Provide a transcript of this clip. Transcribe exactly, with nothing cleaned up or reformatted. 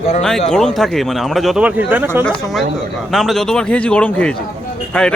না, এই গরম থাকে, মানে আমরা যতবার খেয়েছি, তাই না সন্ধ্যা? সময় তো। না, আমরা যতবার খেয়েছি গরম খেয়েছি। হ্যাঁ, এটা।